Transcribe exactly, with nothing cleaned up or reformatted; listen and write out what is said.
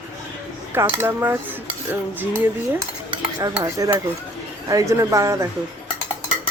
কাতলা মাছ ঝিঙে দিয়ে আর ভাত। এ দেখো, আর একজনের বাড়া দেখো।